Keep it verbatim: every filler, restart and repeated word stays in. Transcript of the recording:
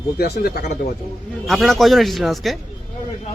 বলতে আসছেন যে টাকাটা দেওয়ার জন্য। আপনারা কয়জন এসেছিলেন আজকে?